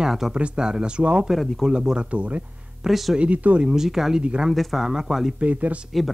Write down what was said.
A prestare la sua opera di collaboratore presso editori musicali di grande fama quali Peters e